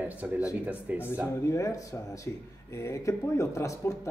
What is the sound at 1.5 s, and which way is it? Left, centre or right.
Speech, left.